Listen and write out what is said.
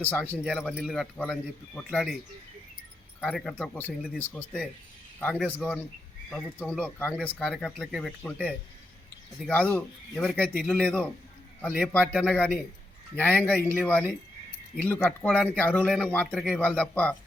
Sanction చేయాలి, వాళ్ళు ఇల్లు కట్టుకోవాలని చెప్పి కొట్లాడి కార్యకర్తల కోసం ఇల్లు తీసుకొస్తే కాంగ్రెస్ ప్రభుత్వంలో కాంగ్రెస్ కార్యకర్తలకే పెట్టుకుంటే అది కాదు. ఎవరికైతే ఇల్లు లేదో వాళ్ళు ఏ పార్టీ అన్నా కానీ న్యాయంగా ఇల్లు ఇవ్వాలి. ఇల్లు కట్టుకోవడానికి అర్హులైన మాత్రమే ఇవ్వాలి తప్ప.